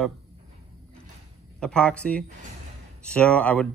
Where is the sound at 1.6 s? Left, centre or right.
Centre.